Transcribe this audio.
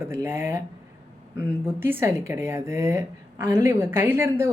இல்லை, புத்திசாலி கிடையாது. அதனால் இவங்க கையில இருந்த.